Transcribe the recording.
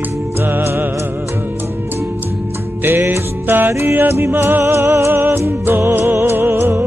Te estaría mimando.